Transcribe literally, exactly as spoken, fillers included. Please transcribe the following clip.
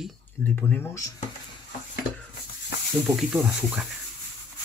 Y le ponemos un poquito de azúcar.